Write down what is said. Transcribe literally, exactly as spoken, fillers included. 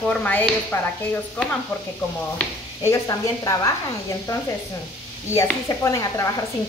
Forma ellos para que ellos coman, porque como ellos también trabajan y entonces, y así se ponen a trabajar sin